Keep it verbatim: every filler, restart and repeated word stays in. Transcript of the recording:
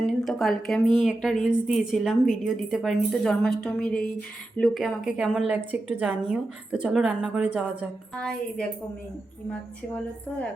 তো কালকে আমি একটা রিলস দিয়েছিলাম, ভিডিও দিতে পারিনি। তো জন্মাষ্টমীর এই লুকে আমাকে কেমন লাগছে একটু জানিও। তো চলো রান্নাঘরে যাওয়া যাক। এই দেখো মেয়ে কী মাখছে বলো তো।